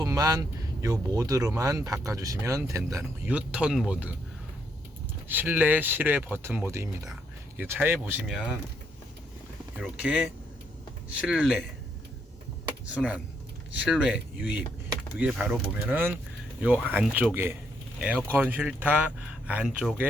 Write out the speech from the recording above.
만 요 모드로만 바꿔주시면 된다는 거. 유턴 모드, 실내 실외 버튼 모드입니다. 이 차에 보시면 이렇게 실내 순환, 실외 유입, 이게 바로 보면은 요 안쪽에 에어컨 필터 안쪽에.